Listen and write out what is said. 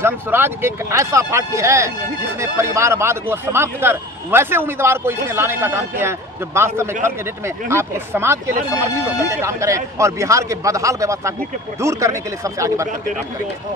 जनसुराज एक ऐसा पार्टी है जिसमें परिवारवाद को समाप्त कर वैसे उम्मीदवार को इसमें लाने का काम किया है जो वास्तव में कल के डेट में आपके समाज के लिए समर्पित होकर के काम करें और बिहार के बदहाल व्यवस्था को दूर करने के लिए सबसे आगे बढ़कर के काम करेंगे।